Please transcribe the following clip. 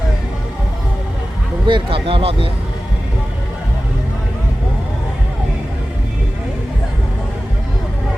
ลุงเวทขับนะรอบนี้